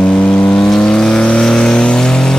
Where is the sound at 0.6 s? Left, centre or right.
Centre.